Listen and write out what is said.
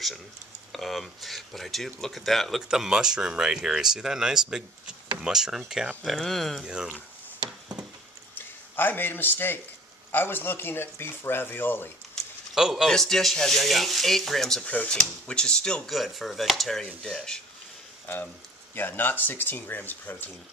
But I do, look at that. Look at the mushroom right here. You see that nice big mushroom cap there? Yum. I made a mistake. I was looking at beef ravioli. Oh. This dish has 8 grams of protein, which is still good for a vegetarian dish. Yeah, not 16 grams of protein.